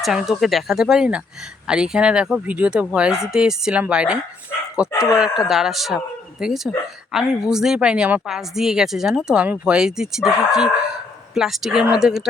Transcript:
আমি তো ওকে দেখাতে পারি না। আর এখানে দেখো ভিডিওতে ভয়েস দিতে এসেছিলাম বাইরে, কত বড় একটা দাঁড়ার সাপ, দেখেছো? আমি বুঝতেই পারিনি, আমার পাশ দিয়ে গেছে জানো তো। আমি ভয়েস দিচ্ছি, দেখি কি প্লাস্টিকের মধ্যে একটা।